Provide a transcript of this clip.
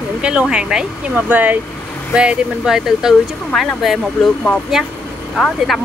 Những cái lô hàng đấy. Nhưng mà về thì mình về từ từ chứ không phải là về một lượt một nha. Đó thì tầm.